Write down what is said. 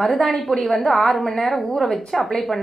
மருதாணி பொடி வந்து 6 மணி நேரம் ஊற வச்சு அப்ளை பண்ண.